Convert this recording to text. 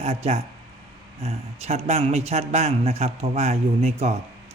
อาจจะ ชัดบ้างไม่ชัดบ้างนะครับ เพราะว่าอยู่ในกรอบ